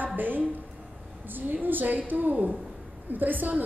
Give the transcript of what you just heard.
Bem de um jeito impressionante.